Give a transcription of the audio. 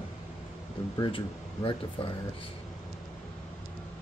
The bridge rectifiers.